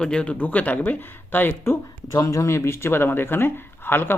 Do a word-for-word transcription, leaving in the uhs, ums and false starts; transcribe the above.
যেহেতু ঢুকে থাকবে, তাই একটু ঝমঝমিয়ে বৃষ্টিপাত আমাদের এখানে হালকা।